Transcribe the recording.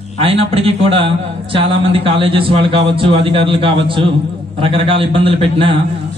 అయినప్పటికీ కూడా చాలా మంది కాలేజెస్ వాళ్ళు కావచ్చు, అధికారులు కావచ్చు, రకరకాల ఇబ్బందులు పెట్టినా.